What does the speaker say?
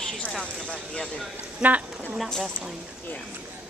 She's talking about the other. Not wrestling. Yeah.